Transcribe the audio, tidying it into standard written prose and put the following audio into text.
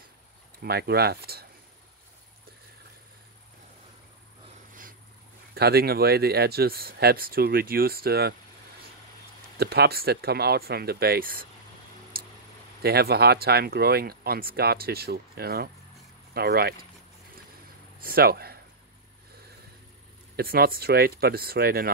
My graft. Cutting away the edges helps to reduce the pups that come out from the base. They have a hard time growing on scar tissue, you know? Alright. So, it's not straight, but it's straight enough.